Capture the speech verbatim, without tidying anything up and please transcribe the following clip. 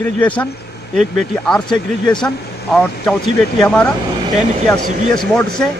Graduation, एक बेटी arts से ग्रेजुएशन और चौथी बेटी हमारा टेन किया C B S board से।